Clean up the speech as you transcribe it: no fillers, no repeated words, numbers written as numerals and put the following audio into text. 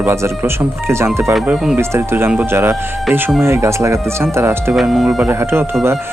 বাজারগুলো সম্পর্কে জানতে পারবো এবং বিস্তারিত জানবো। যারা এই সময়ে গাছ লাগাতে চান তারা আসতে পারেন মঙ্গলবারের হাটে, অথবা